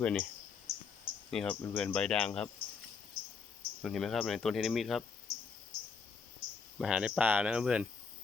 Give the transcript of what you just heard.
พื่อนนี่ นี่ครับเพื่อนๆใบด่างครับ เห็นไหมครับในต้นเทนนิสครับ มาหาในป่านะเพื่อน